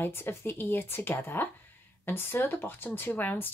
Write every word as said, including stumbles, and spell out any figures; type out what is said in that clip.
Of the ear together and sew the bottom two rounds.